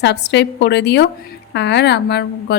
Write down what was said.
Subscribe করে দিও। আর আমার।